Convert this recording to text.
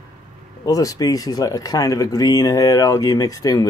Other species like a kind of a green hair algae mixed in.